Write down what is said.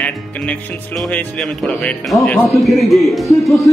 Net connection slow है इसलिए हमें थोड़ा वेट करना। आप हासिल करेंगे सिर्फ।